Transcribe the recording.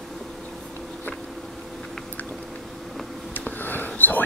So.